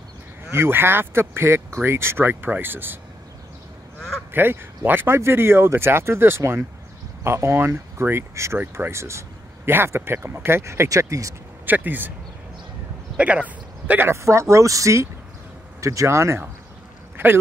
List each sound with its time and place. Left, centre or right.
0.5 s speech: right
4.3 s speech: right
11.6 s speech: right
13.2 s speech: centre
14.0 s speech: right
17.2 s speech: right